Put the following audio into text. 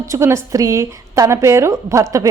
పుచ్చుకున్న స్త్రీ తన పేరు, భర్త పేరు.